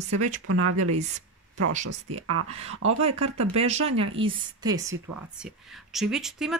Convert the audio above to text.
Se već ponavljale iz prošlosti, a ova je karta bežanja iz te situacije. Znači, vi ćete imati